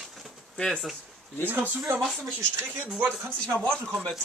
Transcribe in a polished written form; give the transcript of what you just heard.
Wer ist das? Jetzt kommst du wieder, machst irgendwelche Striche. Du kannst nicht mal Mortal Kombat.